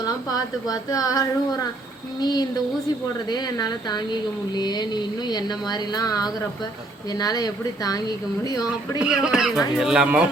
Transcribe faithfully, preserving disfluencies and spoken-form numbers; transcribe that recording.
பார்த்து பார்த்து அழுவுறான். நீ இந்த ஊசி போடுறதே என்னால் தாங்கிக்க முடியலையே, நீ இன்னும் என்ன மாதிரிலாம் ஆகுறப்ப என்னால் எப்படி தாங்கிக்க முடியும் அப்படிங்கிற மாதிரிலாம். எல்லாமே.